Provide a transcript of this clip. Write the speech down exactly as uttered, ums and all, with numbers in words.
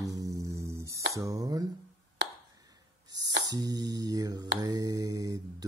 Mi, Sol, Si, Ré,